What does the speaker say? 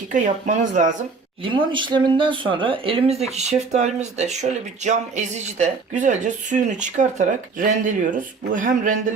Yapmanız lazım. Limon işleminden sonra elimizdeki şeftalimizi de şöyle bir cam ezicide güzelce suyunu çıkartarak rendeliyoruz. Bu hem rendele